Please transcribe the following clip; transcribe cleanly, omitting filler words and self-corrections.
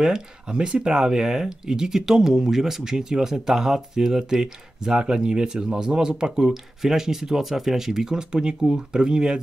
A my si právě i díky tomu můžeme z účetnictví vlastně tahat tyhle ty základní věci. Znova zopakuju, finanční situace a finanční výkonnost podniku, první věc.